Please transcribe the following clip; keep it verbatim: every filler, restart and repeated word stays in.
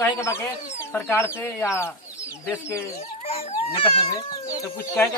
कहे के बाके सरकार से या देश के नेता से तो कुछ कहे के।